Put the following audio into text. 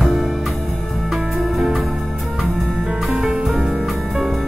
(no speech)